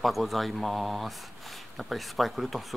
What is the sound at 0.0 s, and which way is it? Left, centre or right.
Speech, centre.